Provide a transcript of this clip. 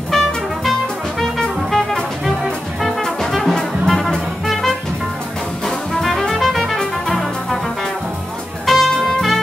(no speech)